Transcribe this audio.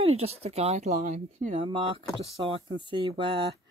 Really just a guideline, you know, marker, just so I can see where.